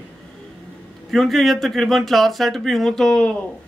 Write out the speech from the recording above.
क्योंकि ये तकरीबन 4 सेट भी हों तो।